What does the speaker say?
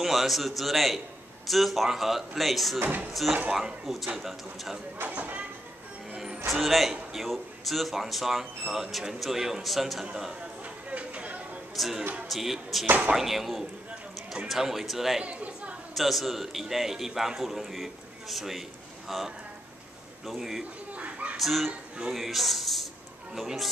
中文是脂类，脂肪和类似脂肪物质的统称。脂类由脂肪酸和醛作用生成的酯及其还原物，统称为脂类。这是一类一般不溶于水和溶于脂溶于。